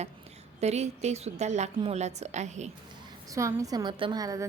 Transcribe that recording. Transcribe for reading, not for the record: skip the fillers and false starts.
तरी ते सुद्धा लाख मोलाचं आहे. स्वामी समर्थ महाराजांचं.